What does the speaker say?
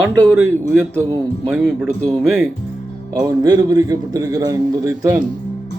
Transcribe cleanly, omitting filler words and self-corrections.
ஆண்டவரை உயர்த்தவும் மகிமைப்படுத்தவுமே அவன் வேறு பிரிக்கப்பட்டிருக்கிறான் என்பதைத்தான்.